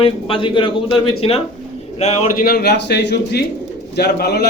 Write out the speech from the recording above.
বাজি করে কবুতর বেচি না, এটা অরিজিনাল রাজশাহী সবজি। যার ভালো।